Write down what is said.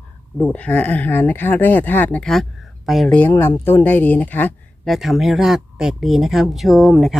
ดูดหาอาหารนะคะ แร่ธาตุนะคะ ไปเลี้ยงลำต้นได้ดีนะคะ และทำให้รากแตกดีนะคะคุณผู้ชมนะคะ